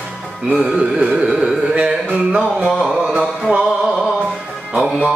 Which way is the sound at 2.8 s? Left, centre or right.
Centre.